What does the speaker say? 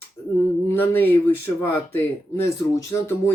На неї вишивати незручно, тому